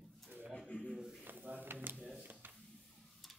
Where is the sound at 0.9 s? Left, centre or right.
Centre.